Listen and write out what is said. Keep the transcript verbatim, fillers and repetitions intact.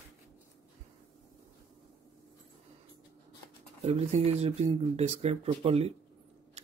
Everything is being described properly.